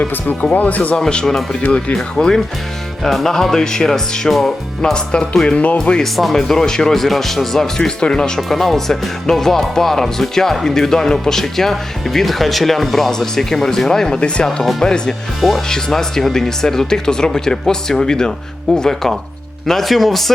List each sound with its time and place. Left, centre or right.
0.5 s speech: left
0.9 s speech: centre
4.8 s speech: centre
6.0 s speech: centre
14.4 s speech: centre
15.4 s speech: centre